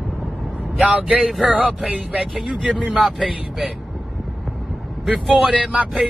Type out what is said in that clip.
Y'all gave her her page back. Can you give me my page back? Before that, my page.